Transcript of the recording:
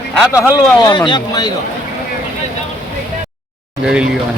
આ તો હલવાવાનો નહીં. જોઈ લ્યો.